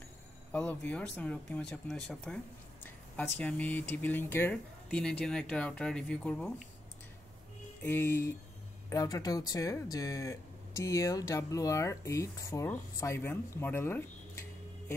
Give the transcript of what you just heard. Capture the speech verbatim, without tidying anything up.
Hello viewers, আমি রক্তিম আছি আপনাদের সাথে। আজকে আমি টিপি লিঙ্কের তিন এন্টিনার একটা রাউটার রিভিউ করব। এই রাউটারটা হচ্ছে যে T L W R eight four five N মডেলের।